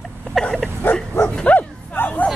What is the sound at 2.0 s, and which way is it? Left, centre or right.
Hubbub, left.